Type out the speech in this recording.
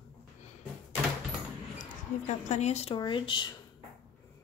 So you've got plenty of storage.